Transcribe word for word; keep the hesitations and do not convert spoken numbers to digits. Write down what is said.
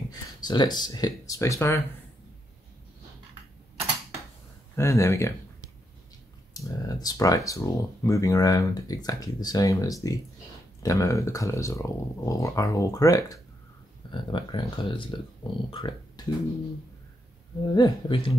So let's hit spacebar, and there we go. Uh, the sprites are all moving around exactly the same as the demo. The colors are all, all are all correct. Uh, the background colors look all correct too. Uh, yeah, everything.